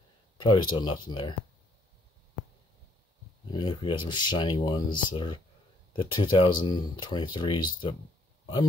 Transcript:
Probably still nothing there. I mean, look, we got some shiny ones that are the 2023s. I'm